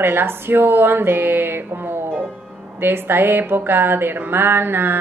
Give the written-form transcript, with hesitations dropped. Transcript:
Relación de como de esta época, de hermana.